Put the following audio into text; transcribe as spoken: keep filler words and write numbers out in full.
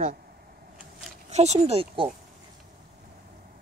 칼슘도 있고.